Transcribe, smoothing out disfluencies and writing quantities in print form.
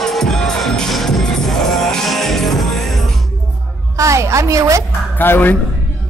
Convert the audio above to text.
Hi, I'm here with Kywin.